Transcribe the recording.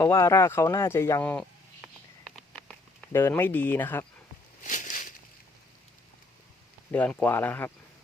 ราะว่ารากเขาน่าจะยัง เดินไม่ดีนะครับ เดือนกว่าแล้วครับ